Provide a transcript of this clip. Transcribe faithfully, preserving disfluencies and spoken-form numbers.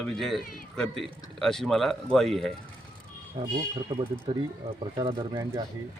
विजय करते अशी मला ग्वाही आहे. अ, भाऊ, खरं तर मध्यंतरी अ, प्रचारादरम्यान जे आहे.